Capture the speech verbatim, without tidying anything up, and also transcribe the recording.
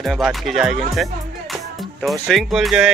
में बात की जाएगी इनसे। तो स्विमिंग पूल जो है।